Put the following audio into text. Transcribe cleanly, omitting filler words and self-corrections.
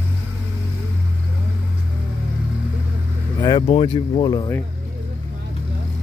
É bom de bolão, hein?